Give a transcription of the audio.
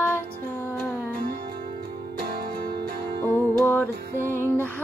Turn. Oh, what a thing to